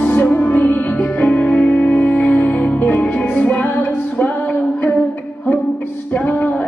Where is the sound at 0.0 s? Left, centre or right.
Left.